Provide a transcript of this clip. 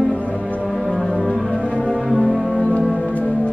(no speech)